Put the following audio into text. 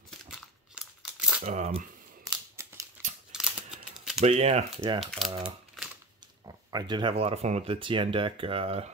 But yeah, I did have a lot of fun with the Tien deck.